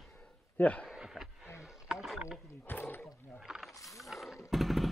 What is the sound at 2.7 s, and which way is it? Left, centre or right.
Speech, left.